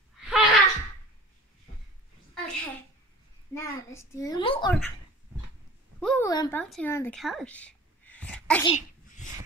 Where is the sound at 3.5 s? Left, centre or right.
Centre.